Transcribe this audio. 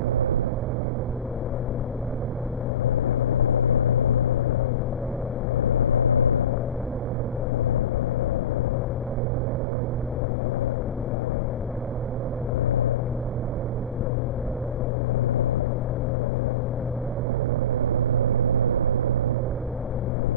(no speech)